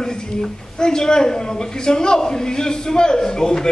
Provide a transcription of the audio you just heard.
Non ci vengono perché sono nobili, sono superbi.